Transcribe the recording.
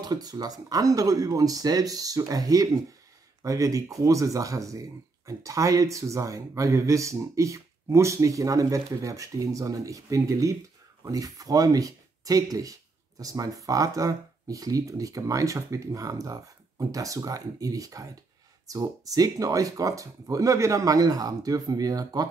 Vortritt zu lassen, andere über uns selbst zu erheben, weil wir die große Sache sehen. Ein Teil zu sein, weil wir wissen, ich muss nicht in einem Wettbewerb stehen, sondern ich bin geliebt und ich freue mich täglich, dass mein Vater mich liebt und ich Gemeinschaft mit ihm haben darf und das sogar in Ewigkeit. So segne euch Gott. Wo immer wir da Mangel haben, dürfen wir Gott